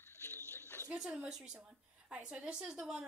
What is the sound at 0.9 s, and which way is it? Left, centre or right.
A woman's voice, centre.